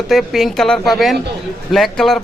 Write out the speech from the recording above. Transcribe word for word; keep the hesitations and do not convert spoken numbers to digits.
Pink colour পাবেন, black colour.